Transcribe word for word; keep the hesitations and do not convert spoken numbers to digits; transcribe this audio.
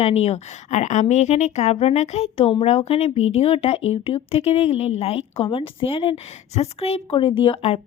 জানিও। আর আমি এখানে কাবরানা খাই, তোমরা ওখানে ভিডিওটা ইউটিউব থেকে দেখলে like, comment, share and subscribe করে দিও। আর।